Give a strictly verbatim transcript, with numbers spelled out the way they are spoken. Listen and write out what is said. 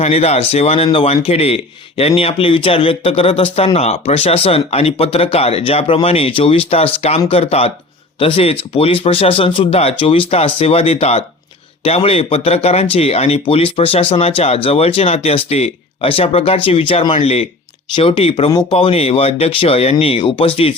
ठाणेदार सेवानंद वानखेडे यांनी आपले विचार व्यक्त करत असताना प्रशासन आणि पत्रकार ज्याप्रमाणे चोवीस तास काम करतात, तसेच पोलीस प्रशासन सुद्धा चोवीस तास सेवा देतात. त्यामुळे पत्रकारांचे आणि पोलीस प्रशासनाच्या जवळचे नाते असते, अशा प्रकारचे विचार मांडले. शेवटी प्रमुख पाहुणे व अध्यक्ष यांनी उपस्थित.